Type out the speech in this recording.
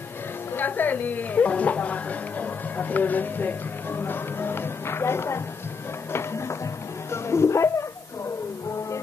Nggak. Ya está.